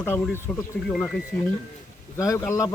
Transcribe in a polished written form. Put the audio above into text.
মোটামুটি ছোটোর থেকে ওনাকে চিনি। যাই হোক, আল্লাহ।